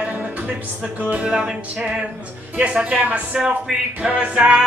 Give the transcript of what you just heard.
And eclipse the good love intends. Yes, I damn myself because I.